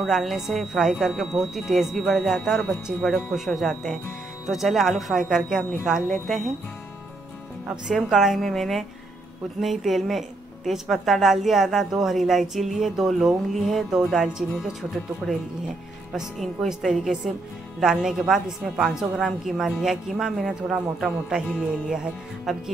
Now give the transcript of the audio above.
डालने से फ्राई करके बहुत ही टेस्ट भी बढ़ जाता है और बच्चे बड़े खुश हो जाते हैं। तो चले आलू फ्राई करके हम निकाल लेते हैं। अब सेम कढ़ाई में मैंने उतने ही तेल में तेज़ पत्ता डाल दिया आधा, 2 हरी इलायची ली है, 2 लौंग ली है, 2 दालचीनी के छोटे टुकड़े लिए हैं। बस इनको इस तरीके से डालने के बाद इसमें 500 ग्राम कीमा लिया। कीमा मैंने थोड़ा मोटा मोटा ही ले लिया है। अब।